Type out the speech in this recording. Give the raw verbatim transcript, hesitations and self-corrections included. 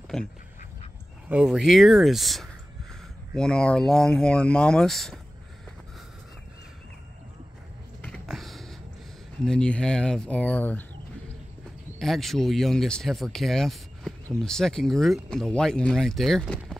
And over here is one of our longhorn mamas. And then you have our actual youngest heifer calf from the second group, the white one right there.